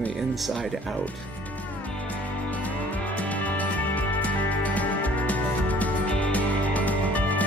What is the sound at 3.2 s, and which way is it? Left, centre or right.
Music, left.